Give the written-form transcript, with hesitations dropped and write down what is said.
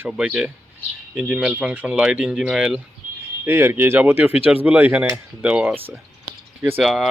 সবাইকে। Engine malfunction light, engine oil, এই আর কি, এই যাবতীয় ফিচার্সগুলো এখানে দেওয়া আছে, ঠিক আছে। আর